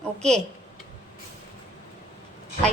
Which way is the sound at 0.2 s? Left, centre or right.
Centre.